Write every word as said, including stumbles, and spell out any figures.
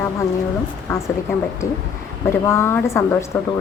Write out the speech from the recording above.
ഭംഗികളും ആസ്വദിക്കാൻ പറ്റി. ഒരുപാട് സന്തോഷത്തോടു.